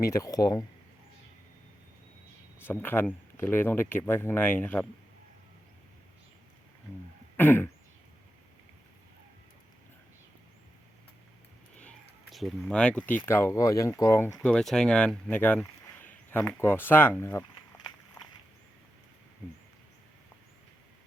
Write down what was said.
มีแต่ของ สำคัญก็เลยต้องได้เก็บไว้ข้างในนะครับ ส่วนไม้กุฏิเก่าก็ยังกองเพื่อไว้ใช้งานในการ ทำก่อสร้างนะครับ